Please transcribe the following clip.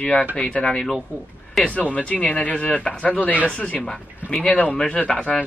啊，可以在哪里落户。这也是我们今年呢就是打算做的一个事情吧。明天呢，我们是打算。